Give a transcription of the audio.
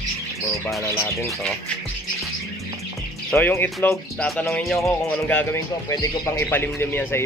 Baba na natin to. So yung itlog, tatanungin nyo ako kung anong gagawin ko. Pwede ko pang ipalimlim yan sa